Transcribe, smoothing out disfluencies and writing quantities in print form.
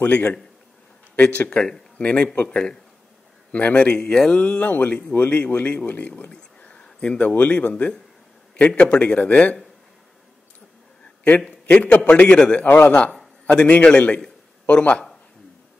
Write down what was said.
ஒலிகள், பேச்சுக்கள், நினைப்புகள், மெமரி எல்லாம் ஒலி ஒலி ஒலி ஒலி ஒலி. இந்த ஒலி வந்து கேட்கப்படுகிறது, கேட்கப்படுகிறது, அவ்வளவுதான். அது நீங்கள் இல்லை. பொறுமா?